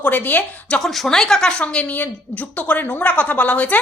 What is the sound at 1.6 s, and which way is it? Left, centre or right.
A woman's voice, left.